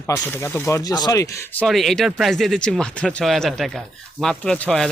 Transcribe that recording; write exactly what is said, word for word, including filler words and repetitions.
পাঁচশো টাকা। এত gorgeous, sorry sorry, এটার প্রাইস দিয়ে দিচ্ছি মাত্র ছয় হাজার টাকা, মাত্র ছয় হাজার।